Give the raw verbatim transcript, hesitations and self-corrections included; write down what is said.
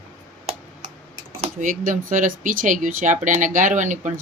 જો એકદમ સરસ પીછાઈ ગયું છે. આપણે આને ગારવાની પણ.